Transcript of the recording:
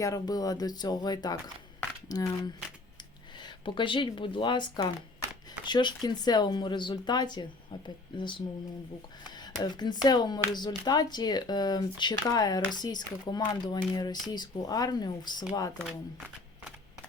Я робила до цього. І так. Покажіть, будь ласка, що ж в кінцевому результаті, опять заснув ноутбук, в кінцевому результаті чекає російське командування і російську армію в Сватовому.